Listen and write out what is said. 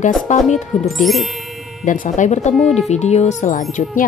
Gas pamit undur diri. Dan sampai bertemu di video selanjutnya.